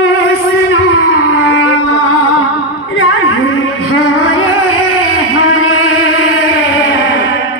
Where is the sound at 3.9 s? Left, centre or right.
Left.